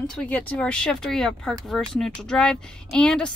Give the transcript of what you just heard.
Once we get to our shifter, you have park, reverse, neutral, drive, and a